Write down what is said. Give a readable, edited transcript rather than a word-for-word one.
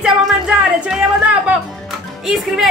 Iniziamo a mangiare, ci vediamo dopo. Iscrivetevi.